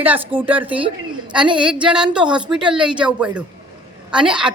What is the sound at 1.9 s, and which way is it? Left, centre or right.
A woman's voice, centre.